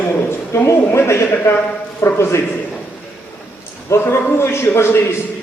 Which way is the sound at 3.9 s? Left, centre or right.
Left.